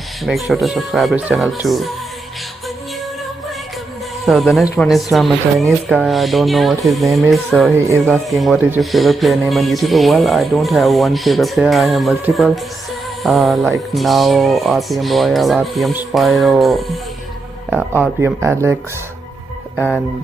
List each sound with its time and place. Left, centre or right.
0.2 s speech: centre
4.3 s speech: centre